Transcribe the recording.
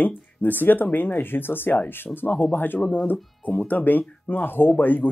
Nos siga também nas redes sociais, tanto no @radiologando, como também no @.